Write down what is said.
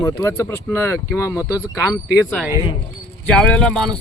महत्वाचा प्रश्न किंवा महत्वाचं काम तेच आहे. ज्या वेळेला माणूस.